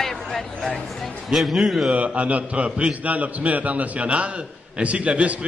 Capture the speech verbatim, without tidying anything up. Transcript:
Bienvenue euh, à notre président de l'Optimist International, ainsi que la vice-présidente.